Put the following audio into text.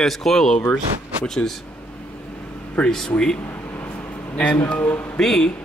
Coilovers, which is pretty sweet. And B,